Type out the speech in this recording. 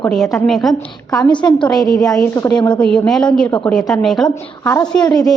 தன்மைகளும், commission துறை ரீதியாக இருக்கக்கூடியவங்களுக்கு மேலோங்கி இருக்கக்கூடிய தன்மைகளும், அரசியல் ரீதியாக.